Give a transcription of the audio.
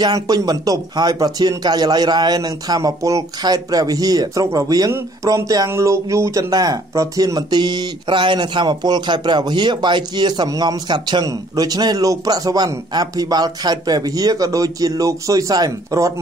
យ៉ាងពេញបន្ទប់ ហើយប្រធានការិយាល័យរ៉ែនិងថាមពលខេត្តព្រះវិហារស្រុករវៀង ព្រមទាំងលោកយូចិន្តា ប្រធានមន្ទីររ៉ែនិងថាមពលខេត្តព្រះវិហារ បែរជាសំងំស្ងាត់ឈឹង។ ដូច្នេះលោកប្រាក់សវណ្ណ អភិបាលខេត្តព្រះវិហារ ក៏ដូចជាលោកសុយសែម រដ្ឋ